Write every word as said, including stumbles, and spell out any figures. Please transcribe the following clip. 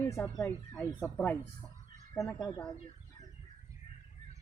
Surprise. આઈ surprise. તને કાંઈ ભાગે.